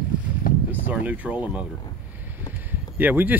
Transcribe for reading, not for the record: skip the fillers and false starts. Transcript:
This is our new trolling motor. Yeah, we just